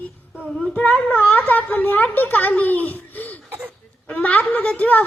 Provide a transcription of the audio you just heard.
मित्रांनो, आज आपण या ठिकाणी महात्मा ज्योतिबा.